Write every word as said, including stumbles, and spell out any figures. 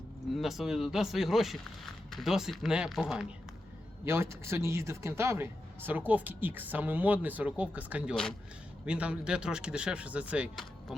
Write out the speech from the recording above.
На свої, на свої гроші досить непогані. Я от сьогодні їздив в Кентаврі, сороковки X, самий модний сороковка з кондьором. Він там йде трошки дешевше за цей.